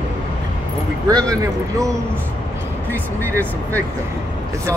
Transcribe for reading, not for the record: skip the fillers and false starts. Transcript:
When we grilling and we lose, piece of meat is a victim. It's